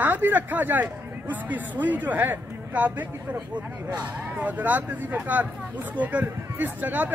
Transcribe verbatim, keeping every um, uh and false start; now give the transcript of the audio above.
भी रखा जाए उसकी सुई जो है काबे की तरफ होती है। तो हज़रात ज़ी वकार उसको अगर इस जगह पे।